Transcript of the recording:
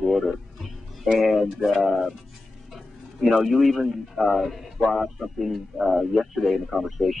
Order. And, you know, you even brought up something yesterday in the conversation.